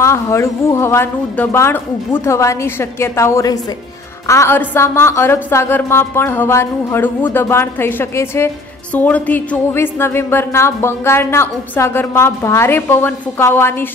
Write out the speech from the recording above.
હળવું હવાનું દબાણ ઊભું થવાની શક્યતાઓ રહેશે. આ અરસામાં અરબ સાગરમાં પણ હવાનું હળવું દબાણ થઈ શકે છે. 16થી 24 નવેમ્બરના બંગાળના ઉપસાગરમાં ભારે પવન ફૂંકાવાની.